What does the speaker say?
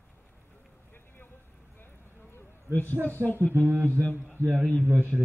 Le 72 qui arrive chez les